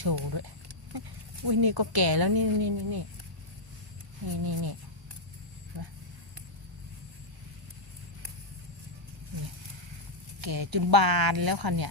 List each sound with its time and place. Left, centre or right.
0.0 s speech: right
4.3 s speech: right
10.4 s speech: right